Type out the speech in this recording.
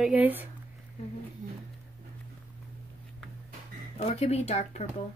Right, guys? Or it could be dark purple.